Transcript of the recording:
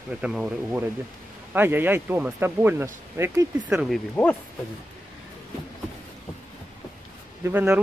В этом городе. Ай-яй-яй, Томас, та больно ж. Який ти серливий, господи. Диви на.